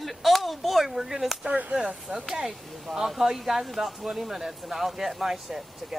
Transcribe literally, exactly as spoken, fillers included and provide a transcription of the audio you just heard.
Oh boy, we're gonna start this. Okay. I'll call you guys about twenty minutes and I'll get my shit together.